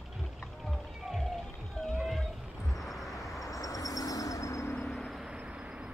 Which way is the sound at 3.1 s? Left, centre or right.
Left.